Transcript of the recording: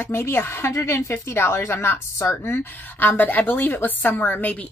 Maybe $150. I'm not certain, but I believe it was somewhere maybe